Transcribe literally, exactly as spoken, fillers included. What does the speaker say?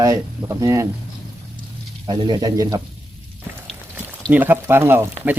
บ่ต้องแห้ง ไปเรื่อยๆใจเย็นครับ นี่แหละครับปลาของเราไม่